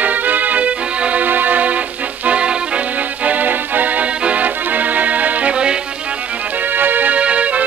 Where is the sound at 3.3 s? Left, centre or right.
Right.